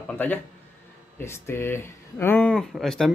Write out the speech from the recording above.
Pantalla. Ahí está.